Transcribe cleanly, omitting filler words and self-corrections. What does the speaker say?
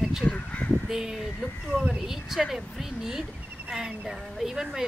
Actually, they look to our each and every need, and even while